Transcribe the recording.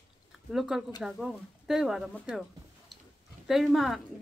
Local कुखुराको, त्यही भएर मात्रै हो। त्यहीमा।